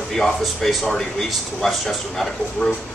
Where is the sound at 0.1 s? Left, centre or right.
Centre.